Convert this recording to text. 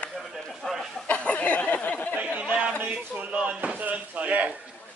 Have a demonstration. I think you now need to align the turntable. Yeah.